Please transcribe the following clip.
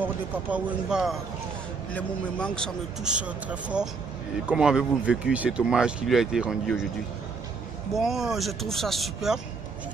De Papa Wemba, les mots me manquent, ça me touche très fort. Et comment avez-vous vécu cet hommage qui lui a été rendu aujourd'hui? Bon, je trouve ça super.